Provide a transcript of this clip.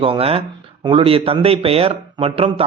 உங்களுடைய தந்தை பெயர் மற்றும்.